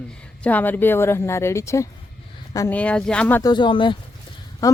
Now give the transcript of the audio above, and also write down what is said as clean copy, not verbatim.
જો અમારી 2 વર્ષના રેડી છે. અને આજે આમાં તો જો અમે.